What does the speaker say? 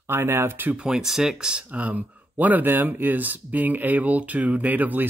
iNav 2.6. One of them is being able to natively